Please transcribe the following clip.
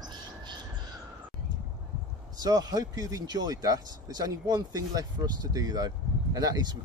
So I hope you've enjoyed that. There's only one thing left for us to do though, and that is we've